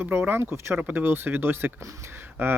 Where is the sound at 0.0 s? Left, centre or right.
Right.